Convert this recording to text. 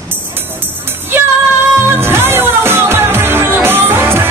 Yo, I'll tell you what I want, what I really, really want.